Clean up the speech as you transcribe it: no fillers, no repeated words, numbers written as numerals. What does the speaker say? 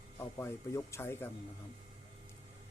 เอาไปประยุกต์ใช้กันนะครับ